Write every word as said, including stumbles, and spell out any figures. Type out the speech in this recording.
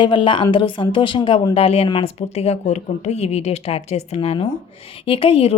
వల్ల అందరూ సంతోషంగా ఉండాలి అని మనస్ఫూర్తిగా కోరుకుంటూ ఈ వీడియో స్టార్ట్ చేస్తున్నాను. ఇక ఈ